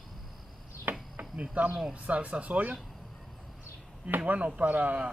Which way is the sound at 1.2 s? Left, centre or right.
Right.